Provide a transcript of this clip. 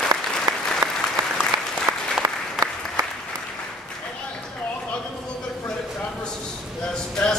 And I'll give a little bit of credit. Congress has passed.